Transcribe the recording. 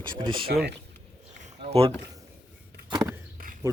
Expedition. Ford.